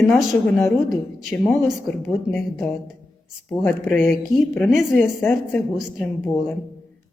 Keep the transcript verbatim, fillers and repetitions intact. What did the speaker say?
Нашого народу чимало скорботних дат, спогад про які пронизує серце гострим болем.